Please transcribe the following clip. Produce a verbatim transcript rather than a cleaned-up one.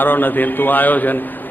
નથી, તું આવ્યો છે.